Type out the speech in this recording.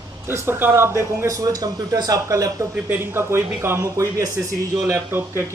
तो इस प्रकार आप देखोगे सूरज कंप्यूटर्स आपका लैपटॉप रिपेयरिंग का कोई भी काम हो, कोई भी एसेसरीज हो लैपटॉप के।